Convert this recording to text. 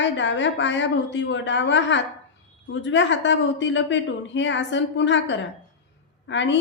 डाव्या पायाभोवती व डावा हात उजव्या हाताभोवती लपेटून हे आसन पुन्हा करा आणि.